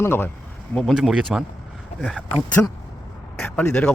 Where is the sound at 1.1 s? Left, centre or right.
Centre.